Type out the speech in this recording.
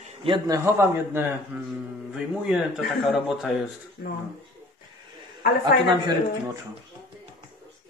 Jedne chowam, jedne wyjmuję, to taka robota jest. No. Ale fajne. A tu nam się rybki moczą.